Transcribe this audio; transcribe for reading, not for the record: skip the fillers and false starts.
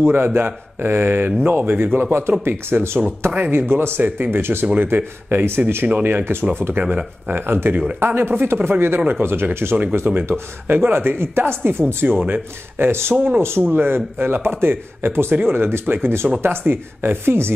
Da 9,4 pixel, sono 3,7 invece se volete i 16 noni anche sulla fotocamera anteriore. Ah, ne approfitto per farvi vedere una cosa già che ci sono in questo momento. Guardate, i tasti funzione sono sulla parte posteriore del display, quindi sono tasti fisici.